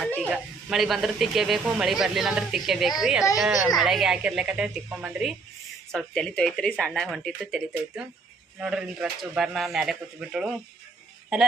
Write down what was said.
ಮತ್ತೀಗ ಮಳೆ ಬಂದ್ರೆ ತಿಕ್ಕೇಬೇಕು, ಮಳೆ ಬರಲಿಲ್ಲ ಅಂದ್ರೆ ತಿಕ್ಕೇಬೇಕ್ರಿ. ಅದಕ್ಕೆ ಮಳೆಗೆ ಯಾಕಿರ್ಲಿಕತ್ತೆ ತಿಕ್ಕೊಂಬಂದ್ರಿ. ಸ್ವಲ್ಪ ತಲೆ ತೊಯ್ತ್ರಿ, ಸಣ್ಣ ಹೊಂಟಿತ್ತು, ತಲೆ ತೊಯ್ತು ನೋಡ್ರಿ. ಇಲ್ಲಿ ರಚ್ಚು ಬರ್ನ ಮ್ಯಾಲೆ ಕೂತ್ಬಿಟ್ಟಳು. ಅಲ್ಲ.